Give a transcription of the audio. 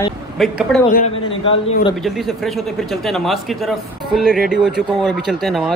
भाई कपड़े वगैरह मैंने निकाल लिए और अभी जल्दी से फ्रेश होते फिर चलते हैं नमाज की तरफ। फुल रेडी हो चुका हूँ और अभी चलते हैं नमाज।